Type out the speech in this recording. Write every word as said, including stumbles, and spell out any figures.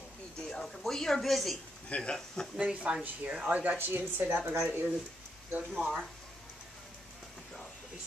You do. Okay. Well, you're busy. Yeah. Let me find you here. I got you and set up. I got it in go tomorrow.